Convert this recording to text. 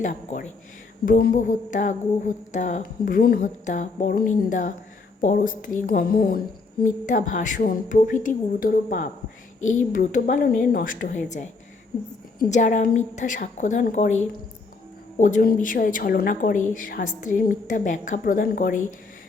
লাভ করে। ব্রহ্মহত্যা, গোহত্যা, ভ্রূণ হত্যা, পরনিন্দা, পরস্ত্রী গমন, মিথ্যা ভাষণ প্রভৃতি গুরুতর পাপ এই ব্রত পালনে নষ্ট হয়ে যায়। যারা মিথ্যা সাক্ষ্যদান করে, ওজন বিষয়ে ছলনা করে, শাস্ত্রের মিথ্যা ব্যাখ্যা প্রদান করে।